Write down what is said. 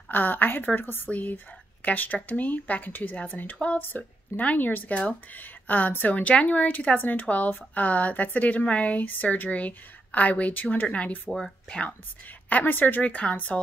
I had vertical sleeve gastrectomy back in 2012, so 9 years ago. So in January 2012, that's the date of my surgery, I weighed 294 pounds. At my surgery consult,